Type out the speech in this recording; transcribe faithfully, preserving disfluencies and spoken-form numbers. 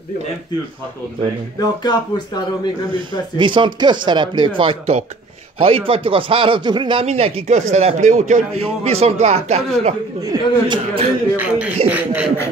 Nem tilthatod meg. De a káposztáról még nem is beszéltünk. Viszont közszereplők vagytok. Ha itt vagytok a Száraz Gyurinál, mindenki közszereplő, úgyhogy viszontlátásra. Töröltük ezt a témát.